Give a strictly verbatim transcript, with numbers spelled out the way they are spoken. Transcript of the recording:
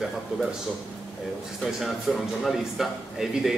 Ha fatto verso eh, un sistema di segnalazione a un giornalista, è evidente.